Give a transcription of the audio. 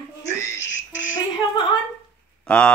Put your helmet on.